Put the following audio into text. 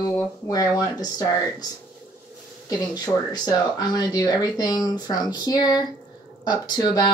Where I want it to start getting shorter. So I'm going to do everything from here up to about